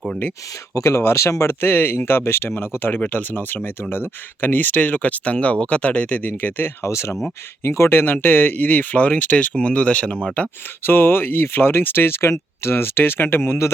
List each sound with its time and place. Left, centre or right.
0.8 s speech: left
1.6 s speech: left
3.1 s speech: left
6.8 s speech: left
7.6 s speech: left
10.8 s speech: left